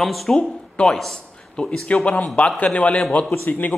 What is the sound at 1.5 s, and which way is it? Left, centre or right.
Speech, left.